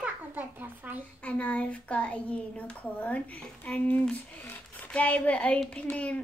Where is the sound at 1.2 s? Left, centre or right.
Left.